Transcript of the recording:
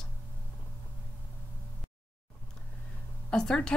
A third type